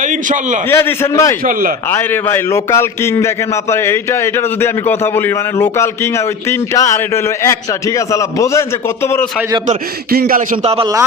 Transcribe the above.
ইনশাল্লাহ। দিয়ে দিছেন ভাই? ইনশাল্লাহ। আয় রে ভাই, লোকাল কিং দেখেন আপনার, এইটার যদি আমি কথা বলি, মানে লোকাল কিং আর ওই তিনটা, আর এটা হলো একটা, ঠিক আছে? আল্লাহ বোঝেন যে কত বড় সাইজ আপনার কিং কালেকশন, তো আবার।